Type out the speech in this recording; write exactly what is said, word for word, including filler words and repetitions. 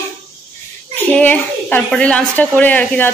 খেয়ে তারপরে লাঞ্চটা করে আর কি।